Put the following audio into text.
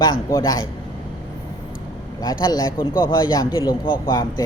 บ้างก็ได้ หลายท่านหลายคนก็พยายามที่ลงข้อความแต่